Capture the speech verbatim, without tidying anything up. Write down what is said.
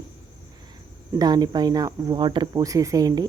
దానిపైన వాటర్ పోసేసేయండి.